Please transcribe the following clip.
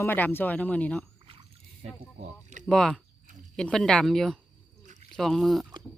มาดำซอยเนาะมื้อนี้เนาะ ใส่ผู้กอก บ่เห็นเพิ่นดำอยู่สองมือ